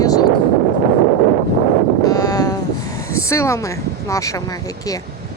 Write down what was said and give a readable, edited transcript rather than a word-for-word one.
Зв'язок силами нашими, які